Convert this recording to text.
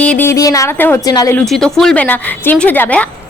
দিয়ে দিয়ে দিয়ে নাড়াতে হচ্ছে, নাহলে লুচি তো ফুলবে না, চিমসে যাবে।